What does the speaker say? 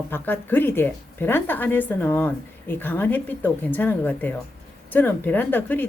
바깥 그리대, 베란다 안에서는 이 강한 햇빛도 괜찮은 것 같아요. 저는 베란다 그리.